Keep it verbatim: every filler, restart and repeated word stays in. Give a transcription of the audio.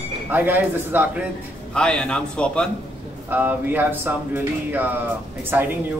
Hi guys, this is Aakrit. Hi, and I'm Swapan. Uh, we have some really uh, exciting news.